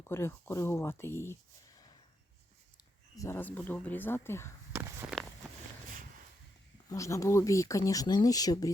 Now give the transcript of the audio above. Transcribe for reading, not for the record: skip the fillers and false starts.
Коригувати її. Зараз буду обрізати. Можна було б її, звісно, і нижче обрізати.